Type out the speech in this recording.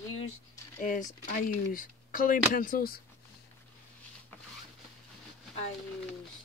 Use is I use coloring pencils. I use